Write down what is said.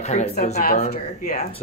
Creeps up after. Yeah.